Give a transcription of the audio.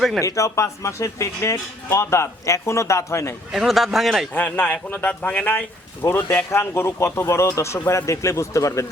এটাও 5 মাসের প্রেগনেন্ট, অদাঁত, এখনো দাঁত হয় নাই। এখনো দাঁত ভাঙে নাই? হ্যাঁ, না, এখনো দাঁত ভাঙে নাই। গরু দেখান, গরু কত বড়, দর্শক ভাইরা দেখলে বুঝতে পারবে।